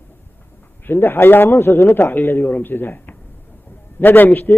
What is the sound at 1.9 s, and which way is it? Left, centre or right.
Speech, left.